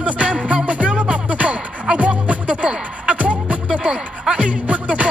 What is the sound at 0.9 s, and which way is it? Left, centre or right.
Music, right.